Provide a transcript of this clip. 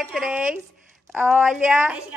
3. Olha.